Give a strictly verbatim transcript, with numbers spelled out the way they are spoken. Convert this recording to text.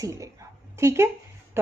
सी लेगा, ठीक है। तो।